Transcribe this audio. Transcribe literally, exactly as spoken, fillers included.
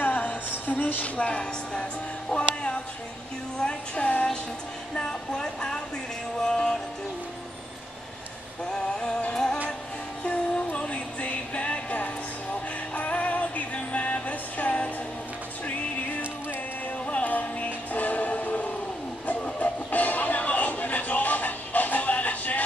Finish last, that's why I'll treat you like trash. It's not what I really wanna do. But you only date bad guys, so I'll give you my best try to treat you where you want me to. I'll never open the door or pull out a chair.